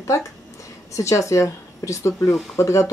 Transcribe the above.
Итак, сейчас я приступлю к подготовке.